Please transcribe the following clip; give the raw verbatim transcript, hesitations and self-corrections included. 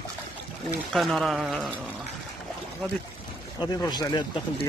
والقناة راه غادي غادي نرجع ليها الدخل ديالها.